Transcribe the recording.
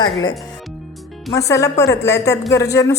लागलाय. मसाला परतलाय, त्यात गरजेनुसार.